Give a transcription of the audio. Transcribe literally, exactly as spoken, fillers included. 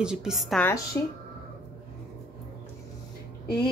De pistache. E